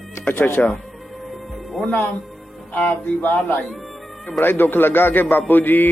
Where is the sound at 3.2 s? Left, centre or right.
Left.